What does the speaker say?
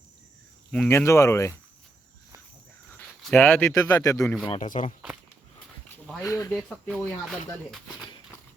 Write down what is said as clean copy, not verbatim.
मुंग्यांचं वारुळ आहे. त्या तिथंच जात्यात दोन्ही पण वाटा. चला. तो भाई, वो देख सकते हो, यहाँ दलदल है.